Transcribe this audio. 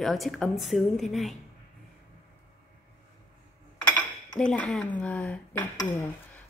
Ở chiếc ấm sứ như thế này. Đây là hàng đẹp của.